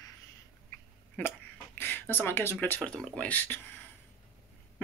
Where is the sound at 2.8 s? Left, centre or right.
Centre.